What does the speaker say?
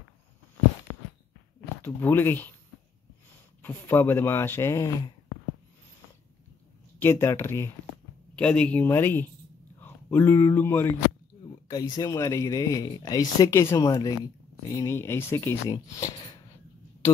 तू भूल गई, फुफ्फा बदमाश है। क्या ताट रही है, क्या देखी, मारेगी उल्लू उल्लू मारेगी, कैसे मारेगी रे, ऐसे कैसे मारेगी, नहीं नहीं ऐसे कैसे। तो।